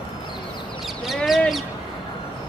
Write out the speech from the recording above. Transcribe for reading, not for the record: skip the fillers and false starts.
Ten.